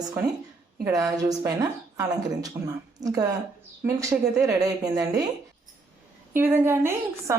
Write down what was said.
వేసుకొని ఇక్కడ జ్యూస్ పైన అలంకరించుకున్నాం. ఇంకా మిల్క్ షేక్ అయితే రెడీ అయిపోయిందండి. ఈ విధంగా అండి.